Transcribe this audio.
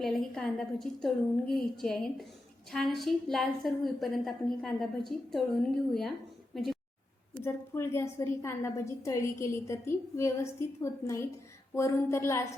आपल्याला ही कांदा भजी तळून घ्यायची आहेत. छान अशी लालसर होईपर्यंत आपण ही कांदा भजी तळून घेऊया. म्हणजे जर फुल गॅसवर ही कांदा भजी तळली गेली तर ती व्यवस्थित होत नाहीत. वरून तर लालसर.